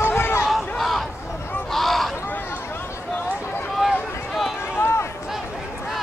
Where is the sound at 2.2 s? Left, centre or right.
Left.